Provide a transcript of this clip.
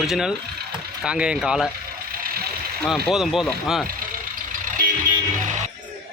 Original Kangeyam காளை. போதும் போதும்.